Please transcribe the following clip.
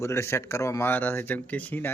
ગોદડે set કરવામાં આવેલા છે, જેમ કે સીન.